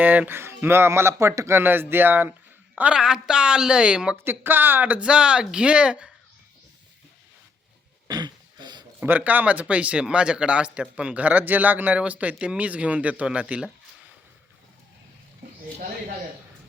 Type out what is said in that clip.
मला पटकनच द्यान. अरे आता आलंय, मग ते काढ, जा घे. बरं, कामाचे पैसे माझ्याकडे असतात, पण घरात जे लागणारे वस्तू आहेत ते मीच घेऊन देतो ना तिला.